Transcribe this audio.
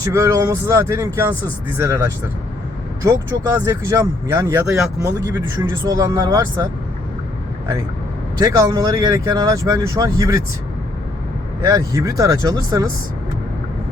Böyle olması zaten imkansız dizel araçların. Çok çok az yakacağım yani ya da yakmalı gibi düşüncesi olanlar varsa hani tek almaları gereken araç bence şu an hibrit. Eğer hibrit araç alırsanız.